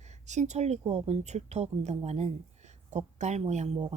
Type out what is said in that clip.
신촌리 구호분 출토 금동관은 고깔 모양.